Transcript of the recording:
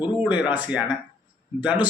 குருவுடைய ராசியான தனுசு.